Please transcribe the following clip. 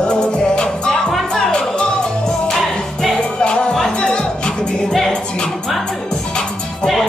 Step 1, 2. And step 1, 2. You can be Step 1, 2. Step.